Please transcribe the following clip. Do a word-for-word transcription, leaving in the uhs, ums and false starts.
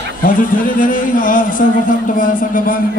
हजुर, धेरै धेरै सर्वप्रथम तपाईँहरूसँग माफी।